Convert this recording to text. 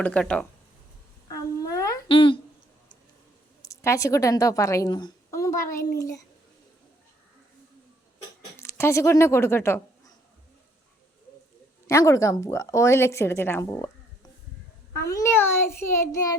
കൊടുക്കട്ടോ. അമ്മ. കാശിക്കുട്ടൻ എന്തോ പറയുന്നു. ഒന്നും പറയുന്നില്ല. കാശിക്കുട്ടനെ കൊടുക്കട്ടോ. ഞാൻ കൊടുക്കാൻ പോവാ. OLX എടുത്തിടാൻ പോവാ. അമ്മ.